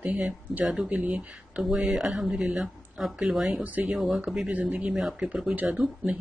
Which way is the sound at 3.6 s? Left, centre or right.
Right.